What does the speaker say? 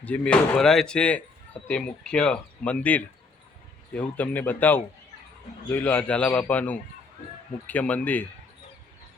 જે મેળો ભરાય છે તે મુખ્ય મંદિર એવું તમને બતાવું. જોઈ લો, આ ઝાલા બાપાનું મુખ્ય મંદિર.